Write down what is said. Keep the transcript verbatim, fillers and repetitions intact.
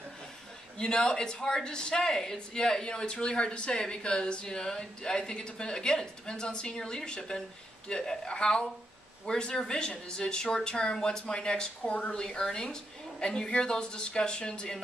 You know, it's hard to say. It's, yeah, you know, it's really hard to say because, you know, I, I think it depends, again, it depends on senior leadership and how, where's their vision? Is it short term, what's my next quarterly earnings? And you hear those discussions in